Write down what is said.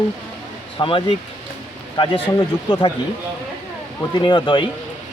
সামাজিক কাজের সঙ্গে যুক্ত থাকি প্রতিনিয়তই।